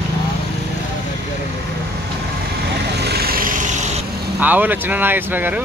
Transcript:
ఆవుల చిన్న నాగేశ్వర గారు.